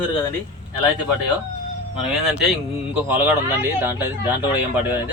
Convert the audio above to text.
కదండి ఎలా అయితే పడ్డాయో. మనం ఏంటంటే ఇంకో హొలగాడ ఉందండి, దాంట్లో కూడా ఏం పడ్డాయో అనేది.